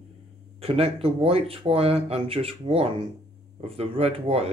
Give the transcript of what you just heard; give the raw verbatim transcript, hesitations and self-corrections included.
Connect the white wire and just one of the red wires.